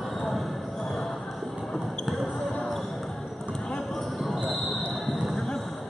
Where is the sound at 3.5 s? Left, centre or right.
Centre.